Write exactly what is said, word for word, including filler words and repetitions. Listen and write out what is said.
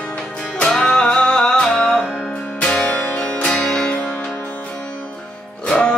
Oh, oh.